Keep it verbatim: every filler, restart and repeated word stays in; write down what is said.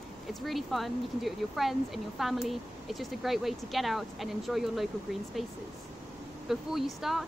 It's really fun, you can do it with your friends and your family. It's just a great way to get out and enjoy your local green spaces. Before you start,